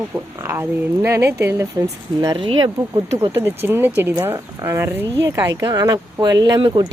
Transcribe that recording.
அது என்னன்னே தெரியல ஃப்ரெண்ட்ஸ். நிறைய பூ கொத்து கொத்து. அந்த சின்ன செடி தான், நிறைய காய்க்கும். ஆனால் எல்லாமே கொட்டி.